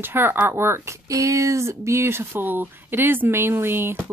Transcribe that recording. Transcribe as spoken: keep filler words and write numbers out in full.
Her artwork is beautiful. It is mainly